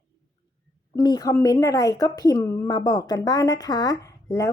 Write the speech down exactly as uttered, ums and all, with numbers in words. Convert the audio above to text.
มีคอมเมนต์อะไรก็พิมพ์มาบอกกันบ้างนะคะแล้ว